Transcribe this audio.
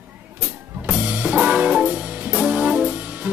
(no speech)